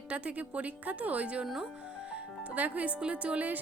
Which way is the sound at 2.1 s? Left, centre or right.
Right.